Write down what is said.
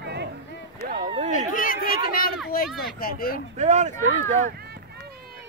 They can't take him out of the legs like that, dude. Stay on it. There you go.